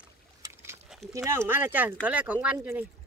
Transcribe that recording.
พี่น้องมาแล้วจ้ะ ตอนแรกของวันจ้ะนี่